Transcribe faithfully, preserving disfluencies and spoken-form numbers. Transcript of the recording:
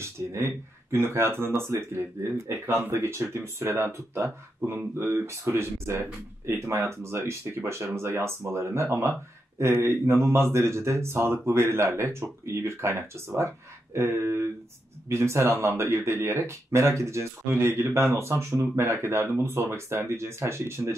Değiştiğini, günlük hayatını nasıl etkilediğini, ekranda geçirdiğimiz süreden tut da bunun e, psikolojimize, eğitim hayatımıza, işteki başarımıza yansımalarını ama e, inanılmaz derecede sağlıklı verilerle çok iyi bir kaynakçası var. E, bilimsel anlamda irdeleyerek merak edeceğiniz konuyla ilgili ben olsam şunu merak ederdim, bunu sormak isterdim diyeceğiniz her şey içinde.